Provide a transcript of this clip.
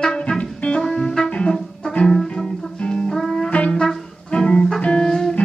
(no speech)